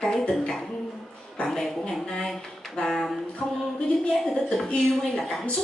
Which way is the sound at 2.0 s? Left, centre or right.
Centre.